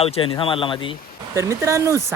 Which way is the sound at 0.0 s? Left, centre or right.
Centre.